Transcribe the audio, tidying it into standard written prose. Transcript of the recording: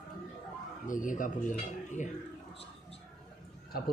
देखिए कापूर जला, ठीक है, कापूर।